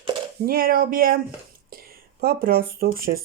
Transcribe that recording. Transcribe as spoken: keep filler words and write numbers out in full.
Nie robię. Po prostu wszystko.